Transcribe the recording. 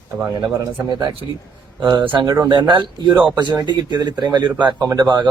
അപ്പൊ അങ്ങനെ പറയുന്ന സമയത്ത് ആക്ച്വലി സങ്കടമുണ്ട്. എന്നാൽ ഈ ഒരു ഓപ്പർച്യൂണിറ്റി കിട്ടിയതിൽ ഇത്രയും വലിയൊരു പ്ലാറ്റ്ഫോമിന്റെ ഭാഗം.